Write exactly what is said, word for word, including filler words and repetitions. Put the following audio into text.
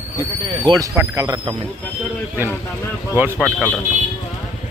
Gold spot colour అంటాం మేము దీన్ని, gold spot colour అంటాం.